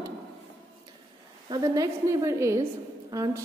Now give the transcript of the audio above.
Now the next neighbor is Aunt.